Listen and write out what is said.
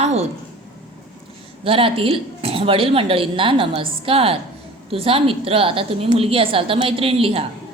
आहोत. घरातील वडील मंडळींना नमस्कार. तुझा मित्र. आता तुम्ही मुलगी असाल तर मैत्रीण लिहा.